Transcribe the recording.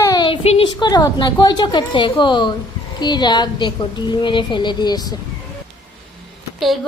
এই ফিনিশ করে হত না, কই চোখের থেকে কই কি রাগ দেখো, ডিল মেরে ফেলে দিয়েছে।